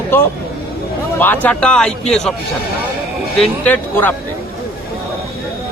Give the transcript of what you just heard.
তো বাঁচাটা IPS officer tainted, corrupted.